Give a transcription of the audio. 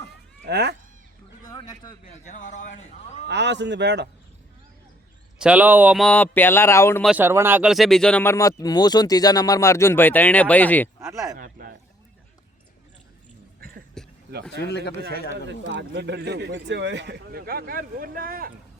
હે, આ સંદીપ હેડો. ચલો, આમાં પહેલા રાઉન્ડમાં શ્રવણ આગળ છે, બીજો નંબરમાં હું છું ને ત્રીજા નંબરમાં અર્જુનભાઈ. ત્રણે ભાઈ છે. આટલા.